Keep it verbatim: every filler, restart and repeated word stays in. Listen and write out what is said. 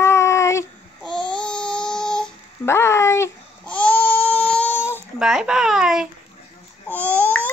Bye. Bye. Bye-bye.